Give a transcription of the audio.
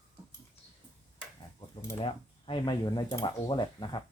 กดลงไปแล้ว ให้มาอยู่ในจังหวะ overlap นะครับ